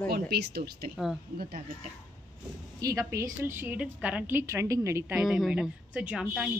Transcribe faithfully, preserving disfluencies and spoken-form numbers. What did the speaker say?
ಒಂದು ಪೀಸ್ ತೋರಿಸ್ತೀನಿ, ಹಾ. ಗೊತ್ತಾಗುತ್ತೆ. ಈಗ pastel shade currently trending ನಡೀತಾ ಇದೆ ಮೇಡಮ್. ಸೊ ಜಾಮ್ದಾನಿ.